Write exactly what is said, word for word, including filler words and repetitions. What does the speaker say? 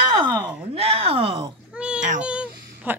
No, no. Ow. What?